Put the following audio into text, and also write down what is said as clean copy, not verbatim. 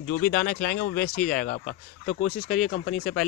जो भी दाना खिलाएंगे वो वेस्ट ही जाएगा आपका। तो कोशिश करिए कंपनी से पहले।